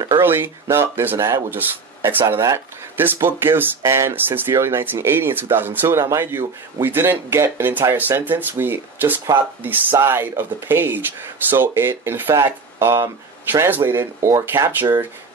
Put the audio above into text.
Early, now there's an ad, we'll just X out of that. This book gives, and since the early 1980 and 2002, now mind you, we didn't get an entire sentence, we just cropped the side of the page. So it, in fact, translated or captured